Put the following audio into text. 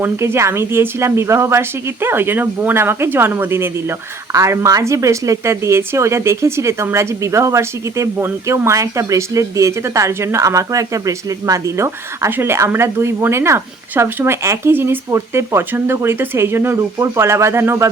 বোনকে যে আমি দিয়েছিলাম বিবাহবার্ষিকীতে, ওই জন্য বোন আমাকে জন্মদিনে দিল। আর মা যে ব্রেসলেটটা দিয়েছে, ওইটা দেখেছিলে তোমরা যে বিবাহবার্ষিকীতে বোনকেও মা একটা ব্রেসলেট দিয়েছে, তো তার জন্য আমাকেও একটা ব্রেসলেট মা দিল। আসলে আমরা দুই বোনে না সবসময় একই জিনিস পরতে পছন্দ করি, তো সেই জন্য রূপোর পলা বাঁধানো বা